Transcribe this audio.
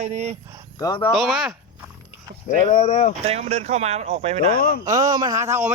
นี่ ตรง ตรงมา เร็วเร็วเร็ว แสดงว่ามันเดินเข้ามา มันออกไปไม่ได้ ตรง เออ มันหาทางออก